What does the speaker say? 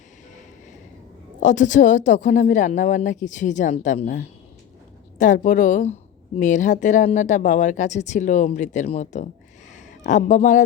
অথচ তখন আমি রান্নাবান্না কিছুই জানতাম না। তারপরও মেয়ের হাতে রান্নাটা বাবার কাছে ছিল অমৃতের মতো। আব্বা মারা।